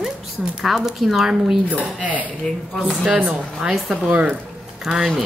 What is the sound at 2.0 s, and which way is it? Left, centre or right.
Speech, right.